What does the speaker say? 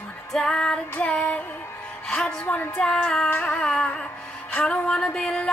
Wanna die today. I just wanna die. I don't wanna be.